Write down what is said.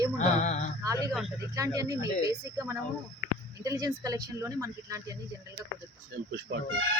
ఏముండదు, ఖాళీగా ఉంటుంది. ఇట్లాంటివన్నీ బేసిక్ గా మనము ఇంటెలిజెన్స్ కలెక్షన్ లోనే మనకి ఇట్లాంటివన్నీ జనరల్ గా కుదురుతాం. సేమ్ పుష్ప 2.